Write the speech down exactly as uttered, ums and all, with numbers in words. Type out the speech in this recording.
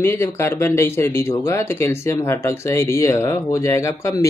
में जब carbon dioxide release होगा तो कैल्शियम हाइड्रोक्साइड यह हो जाएगा आपका।